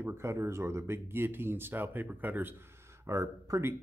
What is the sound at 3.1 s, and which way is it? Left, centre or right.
Speech, right.